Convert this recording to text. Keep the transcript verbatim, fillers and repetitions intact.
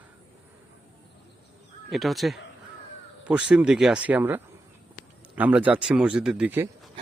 এটা হচ্ছে পশ্চিম দিকে আছি আমরা, আমরা যাচ্ছি মসজিদের দিকে।